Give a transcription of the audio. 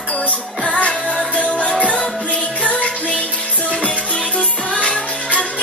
싶어. 너와 complete complete 손에 끼고서.